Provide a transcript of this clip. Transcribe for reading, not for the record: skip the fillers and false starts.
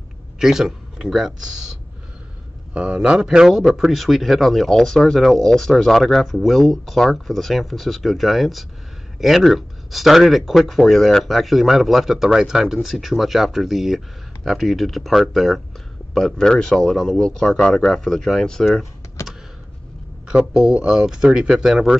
Jason, congrats. Not a parallel, but pretty sweet hit on the All-Stars. NL All-Stars autograph, Will Clark for the San Francisco Giants. Andrew, started it quick for you there. Actually, you might have left at the right time. Didn't see too much after you did depart there, but very solid on the Will Clark autograph for the Giants there. Couple of 35th anniversary.